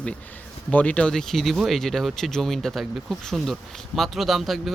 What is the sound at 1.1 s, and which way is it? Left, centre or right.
Speech, centre.